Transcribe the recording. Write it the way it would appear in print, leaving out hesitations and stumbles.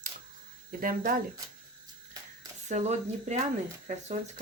Ідемо далі. Село Дніпряни, Херсонська.